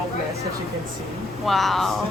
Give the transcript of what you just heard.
Mess, as you can see. Wow.